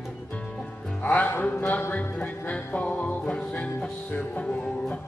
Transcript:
I heard my great-great-grandpa was in the Civil War.